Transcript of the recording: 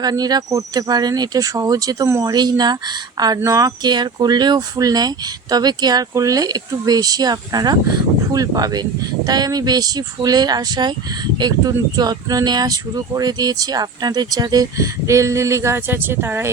বাগানিরা করতে পারেন, এটা সহজে তো মরেই না, আর না কেয়ার করলেও ফুল নেয়, তবে কেয়ার করলে একটু বেশি আপনারা ফুল পাবেন। তাই আমি বেশি ফুলের আশায় একটু যত্ন নেওয়া শুরু করে দিয়েছি। আপনাদের যাদের রেল লিলি গাছ আছে তারা।